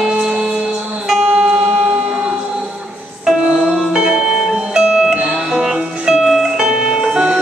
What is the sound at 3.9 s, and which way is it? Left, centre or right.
Music, centre.